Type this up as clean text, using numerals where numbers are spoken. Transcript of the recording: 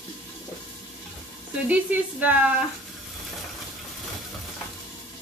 So this is the